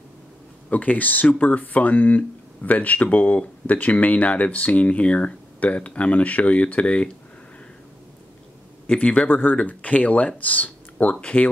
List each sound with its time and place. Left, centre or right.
0.7 s speech: left
8.8 s speech: left
9.3 s speech: left